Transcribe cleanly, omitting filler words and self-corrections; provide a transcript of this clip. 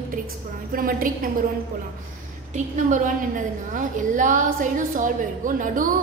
Tricks போகலாம். இப்போ நம்ம ட்ரிக் நம்பர் 1 போகலாம். ட்ரிக் நம்பர் 1 என்னதுன்னா, எல்லா சைடும் சால்வ் ஆகிருக்கும், நடு.